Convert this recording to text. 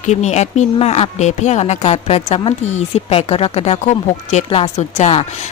คลิปนี้แอดมินมาอัปเดตพยากรณ์อากาศประจำวันที่ 28 กรกฎาคม 67 ล่าสุดจ้า